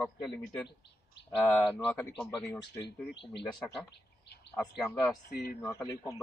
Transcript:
Cropcare limited, Noakhali Companiganj territory, Comilla শাখা। আজকে আমরা আসছি নোয়াখালী।